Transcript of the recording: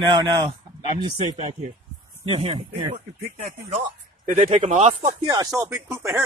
No, no. I'm just safe back here. Here, here, here. They fucking picked that dude off. Did they pick him off? Fuck yeah, I saw a big poof of hair.